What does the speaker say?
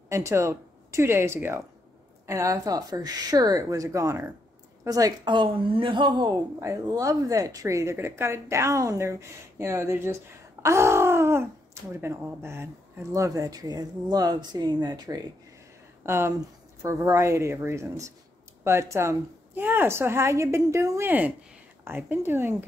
Until 2 days ago. And I thought for sure it was a goner. I was like, oh no, I love that tree. They're going to cut it down. They're, you know, they're just, ah, it would have been all bad. I love that tree. I love seeing that tree for a variety of reasons. But yeah, so how you been doing? I've been doing